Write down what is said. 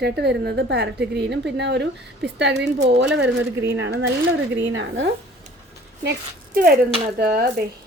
ആയിട്ട് വരുന്നത് പാരറ്റ് ഗ്രീനും പിന്നെ ഒരു പിസ്ത ഗ്രീൻ പോലെ വരുന്നൊരു ഗ്രീനാണ്. നല്ലൊരു ഗ്രീനാണ്. നെക്സ്റ്റ് വരുന്നത് ദേ.